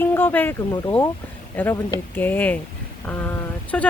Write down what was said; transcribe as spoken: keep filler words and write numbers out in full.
팅커벨 금으로 여러분들께 아, 초저.